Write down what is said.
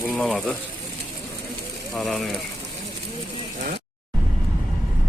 Bulunamadı. Aranıyor.